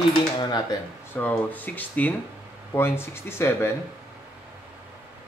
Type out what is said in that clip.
Magiging ano natin. So, 16.67.